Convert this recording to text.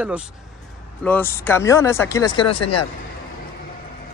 Los camiones, aquí les quiero enseñar.